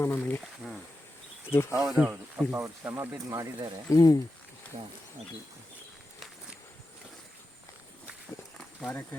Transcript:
ನನಗೆ. ಇದು. ಹೌದೌದು, ಪಾಪ ಅವ್ರು ಶ್ರಮ ಬಿದ್ದು ಮಾಡಿದ್ದಾರೆ. ಇಷ್ಟ ಅದು. ವಾರಕ್ಕೆ.